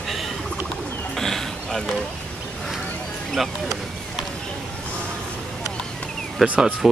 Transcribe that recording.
Hallo. Na. Besser als